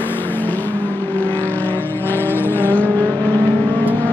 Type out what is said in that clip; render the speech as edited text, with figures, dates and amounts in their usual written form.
(no speech)